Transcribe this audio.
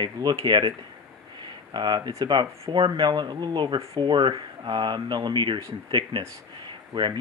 Look at it. It's about a little over 4 millimeters in thickness where I'm